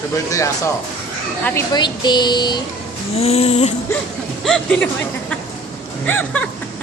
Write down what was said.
Happy birthday, Aso. Happy birthday!